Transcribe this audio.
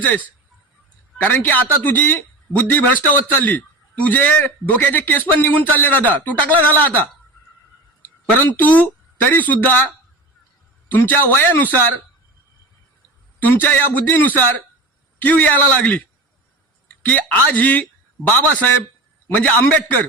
आहेस, कारण की आता तुझी बुद्धी भ्रष्ट होत चालली, तुझे डोक्याचे केस पण निघून चालले दादा, तू टाकला झाला आता. परंतु तरी सुद्धा तुमच्या वयानुसार, तुमच्या या बुद्धीनुसार कीव यायला लागली की आज ही बाबासाहेब म्हणजे आंबेडकर.